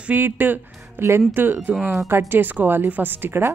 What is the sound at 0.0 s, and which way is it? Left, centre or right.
Speech, right.